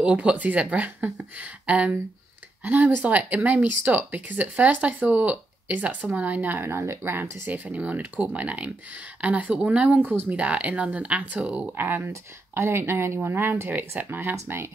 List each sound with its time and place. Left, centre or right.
0.0 s speech: centre; by 14.7 s right